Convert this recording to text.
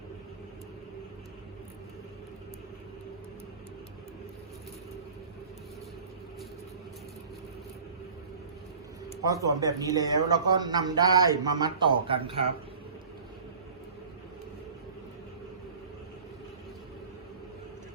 พอสวมแบบนี้แล้วเราก็นำได้มามัดต่อกันครับ